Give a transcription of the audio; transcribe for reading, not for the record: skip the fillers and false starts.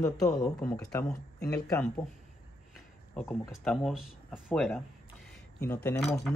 Todo como que estamos en el campo o como que estamos afuera y no tenemos.